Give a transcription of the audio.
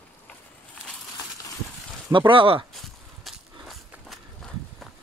Направо!